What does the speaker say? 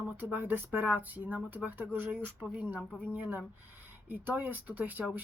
Motywach desperacji, na motywach tego, że już powinnam, powinienem. I to jest tutaj, chciałoby